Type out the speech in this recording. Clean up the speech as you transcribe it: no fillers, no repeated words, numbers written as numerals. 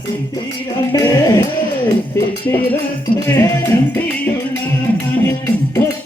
சித்திரமே சித்திரத்தை நம்பியுள்ள.